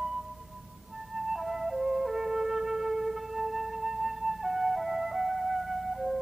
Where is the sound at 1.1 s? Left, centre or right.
Centre.